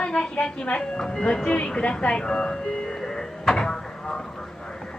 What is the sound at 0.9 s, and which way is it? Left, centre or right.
Speech, centre.